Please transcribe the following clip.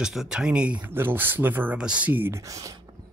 Just a tiny little sliver of a seed.